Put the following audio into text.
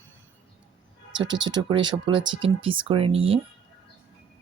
ছোটো ছোটো করে সবগুলো চিকেন পিস করে নিয়ে।